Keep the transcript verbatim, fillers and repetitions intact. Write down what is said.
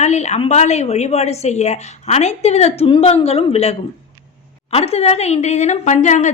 நாளில் அம்பாளை வழிபாடு செய்ய அனைத்து வித துன்பங்களும் விலகும். அடுத்ததாக இன்றைய தினம் பஞ்சாங்க.